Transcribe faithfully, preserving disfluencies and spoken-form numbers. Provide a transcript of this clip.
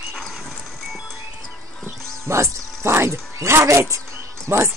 Must find rabbit! Must.